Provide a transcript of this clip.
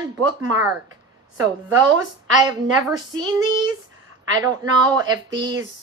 Bookmark. So those, I have never seen these. I don't know if these